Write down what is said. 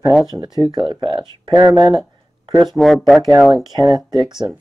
Patch and a two-color patch. Perriman, Chris Moore, Buck Allen, Kenneth Dixon.